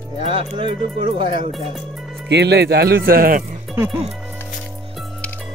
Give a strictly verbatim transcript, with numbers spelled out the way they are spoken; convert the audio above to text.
या असलं युट्यूब करू भाया होता. केलंय चालूच आहे.